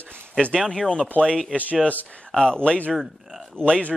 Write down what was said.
Is down here on the plate, it's just laser.